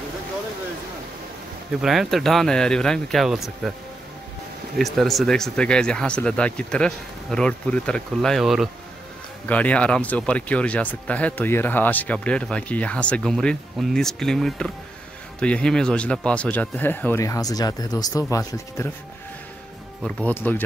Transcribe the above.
इब्राहिम तो डान है यार, इब्राहिम को क्या बोल सकता है। इस तरह से देख सकते हैं गाइस, यहाँ से लद्दाख की तरफ रोड पूरी तरह खुला है और गाड़ियाँ आराम से ऊपर की ओर जा सकता है। तो ये रहा आज का अपडेट। बाकी यहाँ से गुमरी 19 किलोमीटर, तो यहीं में जोजिला पास हो जाते हैं और यहाँ से जाते हैं दोस्तों बालतल की तरफ, और बहुत लोग।